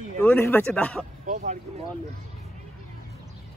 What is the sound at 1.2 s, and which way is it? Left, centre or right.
Speech, right.